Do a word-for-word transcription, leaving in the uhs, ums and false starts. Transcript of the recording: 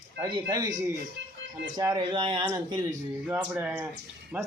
ભાજી ખાવી છે અને ચારે જો અહીંયા આનંદ કરવી છે. જો આપણે અહીંયા મસ્ત.